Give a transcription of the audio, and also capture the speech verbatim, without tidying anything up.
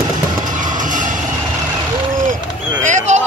Evo.